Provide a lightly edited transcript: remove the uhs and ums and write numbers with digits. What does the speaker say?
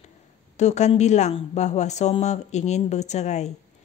Turkan bilang bahwa Somer ingin bercerai.